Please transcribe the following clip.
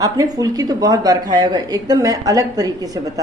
आपने फुल्की तो बहुत बार खाया होगा, एकदम मैं अलग तरीके से बता।